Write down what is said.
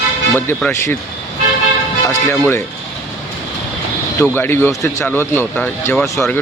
मद्यप्राशित असल्यामुळे तो गाडी व्यवस्थित चालवत नव्हता. जेव्हा स्वारगेट.